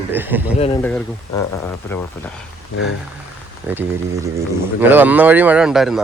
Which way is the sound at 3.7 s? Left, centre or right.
Centre.